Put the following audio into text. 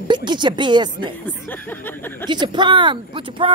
Get your business. Get your perm. Put your perm.